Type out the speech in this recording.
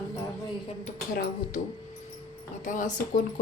नाही, कारण तो खराब होतो. आता असं कोण.